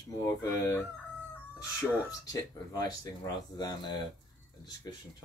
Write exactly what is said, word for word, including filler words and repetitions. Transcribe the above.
More of a, a short tip advice thing rather than a, a discussion topic.